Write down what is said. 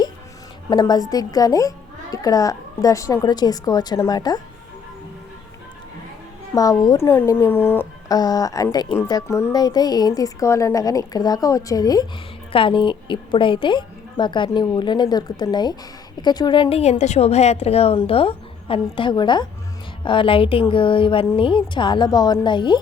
మనం బస్ దిగ్గానే ఇక్కడ దర్శనం కూడా చేసుకోవచ్చు అనమాట. మా ఊరు నుండి మేము అంటే ఇంతకు ముందు అయితే ఏం తీసుకోవాలన్నా కానీ ఇక్కడ దాకా వచ్చేది, కానీ ఇప్పుడైతే మాకు అన్ని ఊళ్ళోనే దొరుకుతున్నాయి. ఇక చూడండి ఎంత శోభాయాత్రగా ఉందో, అంతా కూడా లైటింగ్ ఇవన్నీ చాలా బాగున్నాయి.